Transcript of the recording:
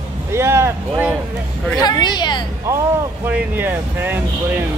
Yeah, Korean. Korean. Oh, Korean, yeah, friend, Korean.